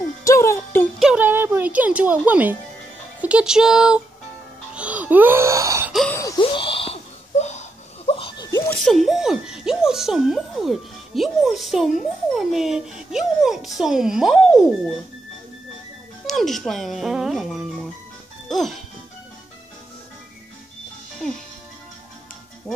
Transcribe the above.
Do that. Don't do that ever again to a woman. Forget you. You want some more? You want some more? You want some more, man? You want some more? I'm just playing, man. You don't want any more. Ugh.